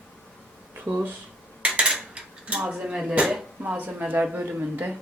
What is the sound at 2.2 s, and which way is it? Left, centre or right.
Dishes, right.